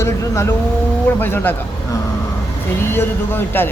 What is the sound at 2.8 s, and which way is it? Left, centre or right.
Speech, left.